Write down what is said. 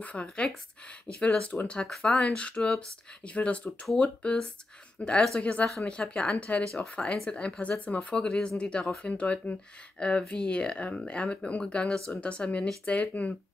Verreckst, ich will, dass du unter Qualen stirbst, ich will, dass du tot bist und all solche Sachen. Ich habe ja anteilig auch vereinzelt ein paar Sätze mal vorgelesen, die darauf hindeuten, wie er mit mir umgegangen ist und dass er mir nicht selten